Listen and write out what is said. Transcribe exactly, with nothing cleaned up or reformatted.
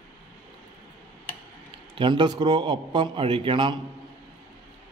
രണ്ട് സ്ക്രൂ ഒപ്പം അഴിക്കണം.